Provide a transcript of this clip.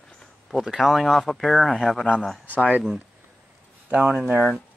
Pulled the cowling off up here. I have it on the side and down in there.